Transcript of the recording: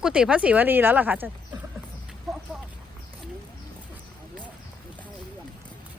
กุฏิพระศรีวลีแล้วเหรอคะอาจารย์